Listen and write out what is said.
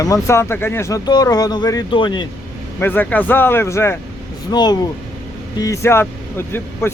Монсанто, звісно, дорого, але в Ерідоні ми заказали вже знову 50, по.